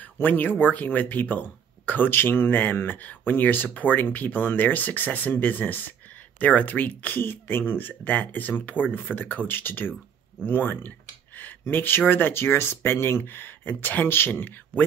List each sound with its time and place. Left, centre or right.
0.0 s speech: left